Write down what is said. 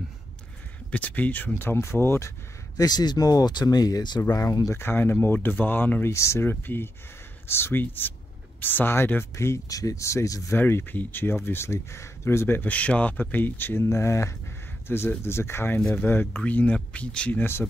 Bitter Peach from Tom Ford. This is more, to me, it's around the kind of more Davana-y, syrupy, sweet side of peach. It's very peachy, obviously. There is a bit of a sharper peach in there. There's a kind of a greener peachiness.